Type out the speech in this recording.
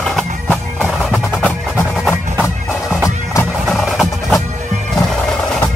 (no speech)